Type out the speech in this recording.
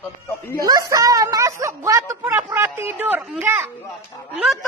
Lu salah masuk, gua tuh pura-pura tidur. Enggak. Lu tuh.